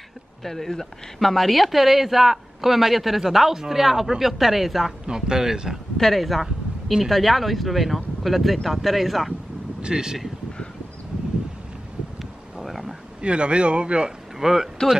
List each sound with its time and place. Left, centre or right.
0.4 s a woman's voice: centre
5.0 s speech: centre
5.9 s a woman's voice: centre
9.8 s speech: centre
12.2 s a sound: centre
13.2 s speech: right
14.4 s speech: centre